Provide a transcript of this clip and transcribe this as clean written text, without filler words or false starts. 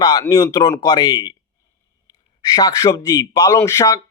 নিয়ন্ত্রণ করে। শাকসবজি, পালং শাক।